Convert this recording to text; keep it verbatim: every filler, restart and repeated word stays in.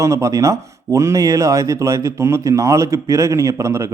வந்து பார்த்தீங்கன்னா ஒன்று ஏழு ஆயிரத்தி தொள்ளாயிரத்தி தொண்ணூற்றி நாலுக்கு பிறகு நீங்கள் பிறந்திருக்கணும்.